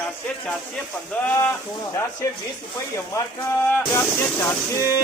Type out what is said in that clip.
400, 415, 420 रुपये MR का, 400, 400.